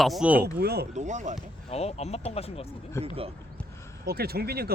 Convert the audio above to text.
났어. 저거 뭐야? 너무한 거 아니야? 어, 안맞방 가신 것 같은데? 그러니까. 그냥 정빈이.